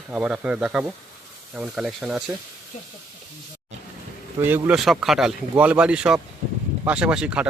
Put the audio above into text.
আবার আপনাদের দেখাবো কেমন কালেকশান আছে। তো এগুলো সব খাটাল, গোয়ালবাড়ি সব পাশাপাশি খাটাল।